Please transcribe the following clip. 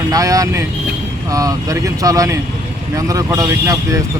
న్యాయాన్ని జరిగించాలని మీ అందరూ కూడా విజ్ఞప్తి చేస్తున్నారు.